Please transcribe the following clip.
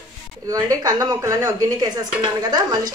ఇదిగోండి కంద ముక్కలన్నీ ఒక గిన్నెకి వేసేసుకున్నాను కదా. మళ్ళీ.